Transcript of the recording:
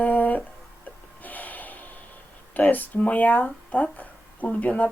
To jest moja, tak? Ulubiona.